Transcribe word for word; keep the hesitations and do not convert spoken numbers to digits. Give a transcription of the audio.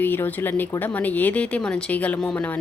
ఈ రోజులన్నీ కూడా మనం ఏదైతే మనం చేయగలమో మనం.